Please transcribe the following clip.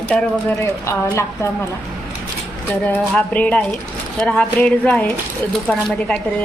Butter वगैरे लागतं आम्हाला. तर हा ब्रेड आहे. तर हा ब्रेड जो आहे दुकानामध्ये काहीतरी.